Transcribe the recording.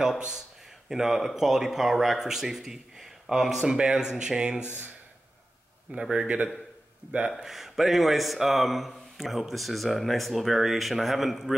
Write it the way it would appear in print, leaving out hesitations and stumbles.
Helps, you know, a quality power rack for safety. Some bands and chains. I'm not very good at that. But anyways, I hope this is a nice little variation. I haven't